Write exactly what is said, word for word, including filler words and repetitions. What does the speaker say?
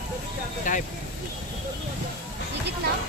Type. ये कितना?